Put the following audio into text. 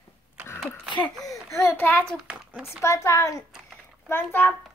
Patrick, SpongeBob.